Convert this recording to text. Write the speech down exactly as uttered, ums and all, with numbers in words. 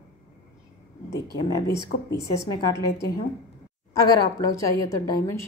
देखिए मैं अभी इसको पीसेस में काट लेती हूँ। अगर आप लोग चाहिए तो डायमंड।